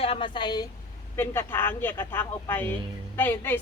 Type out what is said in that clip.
เอามาใส่เป็นกระถางแยกกระถางออกไป ได้